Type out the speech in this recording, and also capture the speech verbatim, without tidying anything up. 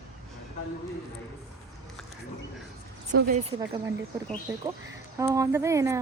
So guys, ಇವಾಗ ಬಂಡೀಪುರ್ಗೆ ಹೋಗಬೇಕು. On the way ಏನ.